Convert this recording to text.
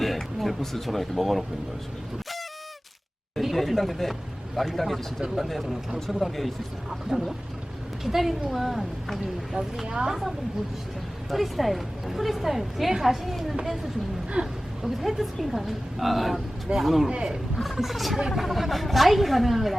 갤포스처럼 이렇게 먹어놓고 있는 거예요 지금. 이게 1단계인데 말 1단계지 진짜로 딴 데에서는 정말 최고 단계일 수 있어요. 아, 그 정도요? 기다리는 동안 저기 여보세요? 댄스 한번 보여주시죠. 프리스타일. 프리스타일. 제일 자신 있는 댄스 종류. 여기서 헤드 스핀 가능? 아, 네, 무너물 앞에 나이키 가능한 거야.